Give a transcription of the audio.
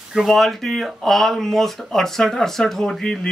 Quality almost 68 68 होगी।